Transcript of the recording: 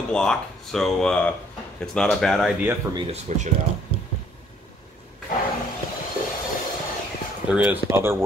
Block, so it's not a bad idea for me to switch it out. There is other